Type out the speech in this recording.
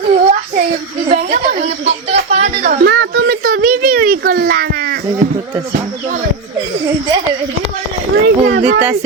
মা, তুমি তো ভিডিওই করলা না। এই যে করতেছে, ফুল দিতেছে।